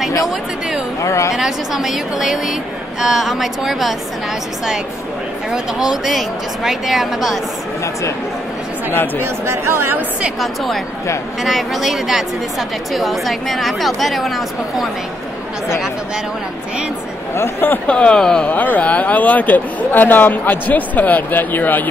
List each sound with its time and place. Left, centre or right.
1.0 s a woman's voice: left
1.3 s a woman's voice: centre
5.5 s a woman's voice: centre
9.2 s speech: right
10.4 s a woman's voice: centre
17.4 s speech: left
17.8 s speech: centre
18.5 s speech: left